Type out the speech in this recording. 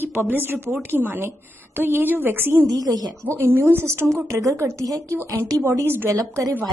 Published report की माने तो ये जो वैक्सीन दी गई है वो इम्यून सिस्टम को ट्रिगर करती है कि वो एंटीबॉडीज डेवलप करे।